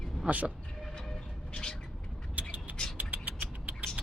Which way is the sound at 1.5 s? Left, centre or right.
Left.